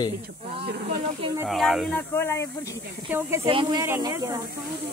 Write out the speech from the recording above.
Con lo que me tiraron una cola porque tengo que ser mujer en eso.